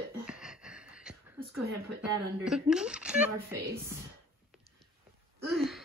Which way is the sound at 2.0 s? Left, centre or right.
Centre.